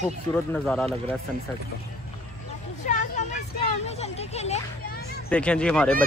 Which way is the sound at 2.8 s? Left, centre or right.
Left.